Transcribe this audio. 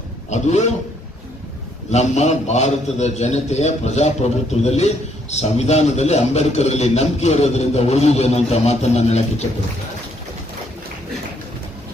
ಅದು ನಮ್ಮ ಭಾರತದ ಜನತೆಯ ಪ್ರಜಾಪ್ರಭುತ್ವದಲ್ಲಿ, ಸಂವಿಧಾನದಲ್ಲಿ, ಅಂಬೇಡ್ಕರ್ ಅಲ್ಲಿ ನಂಬಿಕೆ ಇರೋದ್ರಿಂದ ಉಳಿದಿದೆ ಅನ್ನುವಂಥ ಮಾತನ್ನು ನಾನು ಹೇಳಕ್ಕೆ ಇಚ್ಛೆಪಡ್ತೇನೆ.